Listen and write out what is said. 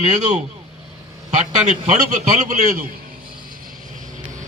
లేదు, తట్టని తలుపు లేదు.